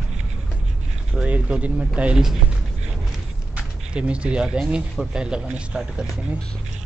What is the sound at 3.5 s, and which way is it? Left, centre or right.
Speech, centre.